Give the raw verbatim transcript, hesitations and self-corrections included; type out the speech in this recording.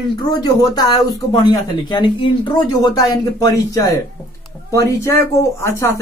Intro जो होता है उसको बढ़िया से लिखिए, यानी कि इंट्रो जो होता है यानी कि परिचय, परिचय को अच्छा से।